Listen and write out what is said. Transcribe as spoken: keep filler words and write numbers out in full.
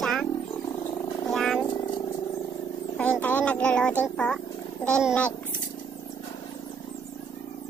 Siya. Ayan. So, hintayin, naglo-loading po. Then, next.